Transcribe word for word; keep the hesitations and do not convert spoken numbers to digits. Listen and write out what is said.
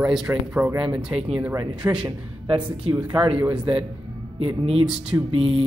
Right strength program and taking in the right nutrition. That's the key with cardio, is that it needs to be